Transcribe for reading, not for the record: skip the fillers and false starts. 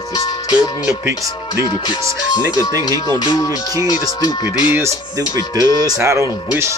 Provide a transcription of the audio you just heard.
Disturbing the peace, ludicrous. Nigga think he gon' do the kid, the stupid is, stupid does. I don't wish.